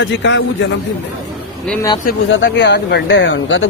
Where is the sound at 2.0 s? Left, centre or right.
Left.